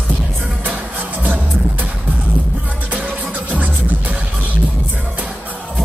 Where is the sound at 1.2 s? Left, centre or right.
Right.